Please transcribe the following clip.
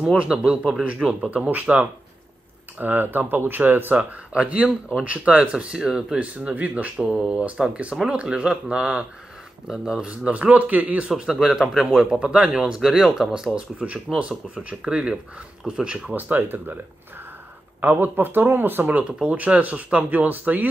Возможно, был поврежден, потому что там получается один, он считается, то есть видно, что останки самолета лежат на взлетке, и, собственно говоря, там прямое попадание, он сгорел, там остался кусочек носа, кусочек крыльев, кусочек хвоста и так далее. А вот по второму самолету получается, что там, где он стоит,